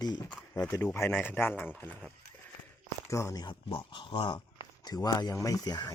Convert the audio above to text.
เราจะดูภายในข้างด้านหลังกันนะครับ ก็นี่ครับเบาะเขาก็ถือว่ายังไม่เสียหาย